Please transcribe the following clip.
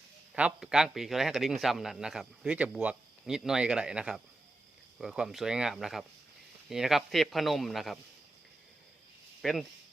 ถ้ากลางปีกเท่าไรให้กระดิ่งซ้ำนั่นนะครับ หรือจะบวกนิดหน่อยก็ได้นะครับ เพื่อความสวยงามนะครับ นี่นะครับ เทพพนมนะครับ เป็น